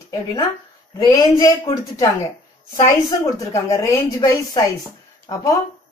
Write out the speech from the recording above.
எப்படின்னா ரேஞ்சே கொடுத்துட்டாங்க, சைஸும் கொடுத்துருக்காங்க, range by size. அப்போ